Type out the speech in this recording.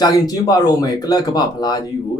ကြာခင်ကျင်းပတော့မယ့်ကလပ်ကမ္ဘာဖလားကြီးကို